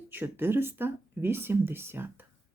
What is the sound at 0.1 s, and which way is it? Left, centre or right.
Speech, right.